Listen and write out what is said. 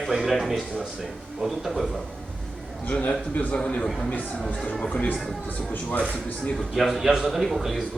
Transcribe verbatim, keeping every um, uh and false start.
Поиграть вместе на сцене. Вот тут такой формат. Женя, як тобі взагалі от на місці, ну, скажімо, вокаліста, ти себе почуваєш ці пісні? Тобто Я, я ж взагалі вокаліст.